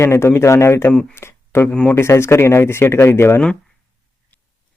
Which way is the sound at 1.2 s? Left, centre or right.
Left.